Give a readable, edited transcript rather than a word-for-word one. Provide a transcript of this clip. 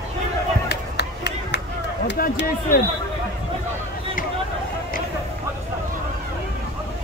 Well done, Jason.